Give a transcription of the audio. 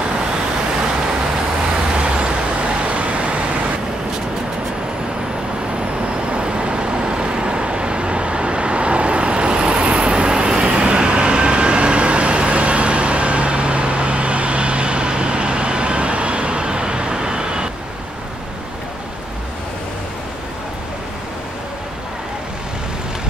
(no speech)